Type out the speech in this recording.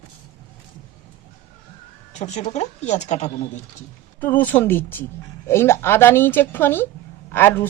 ছোট ছোট করে পেঁয়াজ কাটাগুলো দিচ্ছি, একটু রসুন দিচ্ছি, এই আদা নিয়েছি একটুখানি, আর।